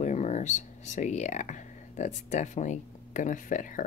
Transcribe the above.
Bloomers. So yeah, that's definitely gonna fit her.